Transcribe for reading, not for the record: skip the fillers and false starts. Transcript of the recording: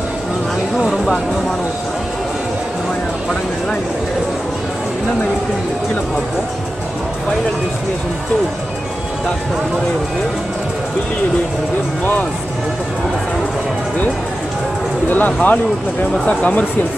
இதுவும் ரொம்ப அற்புதமான ஒரு படம். இந்த மாதிரியான படங்கள்லாம் இங்கே என்னென்ன இருக்குன்னு நீங்கள் கீழே பார்ப்போம். Final destination 2 doctor முறை இருக்குது, பில்லி எலியட் இருக்குது, மாஸ் ரொம்ப ஃபேமஸான படம் இருக்குது. இதெல்லாம் ஹாலிவுட்டில் ஃபேமஸாக கமர்ஷியல்.